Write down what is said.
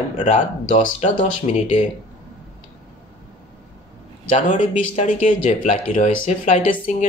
রাত 10টা 10 মিনিটে। জানুয়ারি 20 তারিখে যে ফ্লাইটটি রয়েছে, ফ্লাইটের সিঙ্গেল।